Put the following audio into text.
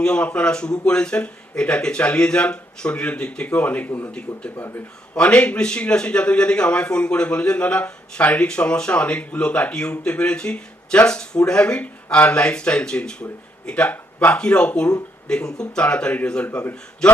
সংযম আপনারা শুরু করেছেন, এটাকে চালিয়ে যান, শরীরের দিক থেকেও অনেক উন্নতি করতে পারবেন। অনেক বৃশ্চিক রাশি জাতক জাতিকা আমায় ফোন করে বলেছেন, দাদা শারীরিক সমস্যা অনেকগুলো কাটিয়ে উঠতে পেরেছি just food habit আর লাইফস্টাইল চেঞ্জ করে। এটা বাকিরাও করুন, দেখুন খুব তাড়াতাড়ি রেজাল্ট পাবেন।